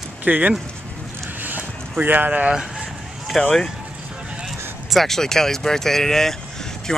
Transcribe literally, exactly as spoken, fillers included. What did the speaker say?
Keegan. We got uh, Kelly. It's actually Kelly's birthday today. If you